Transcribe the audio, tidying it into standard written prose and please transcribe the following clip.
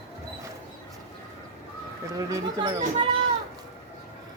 এটা নিচে লাগাবো।